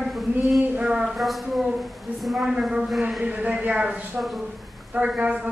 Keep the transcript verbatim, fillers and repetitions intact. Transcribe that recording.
По дни а, просто да се молиме Бог да му придаде вяра, защото Той казва: